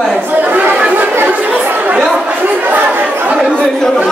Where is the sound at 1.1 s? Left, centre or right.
Right.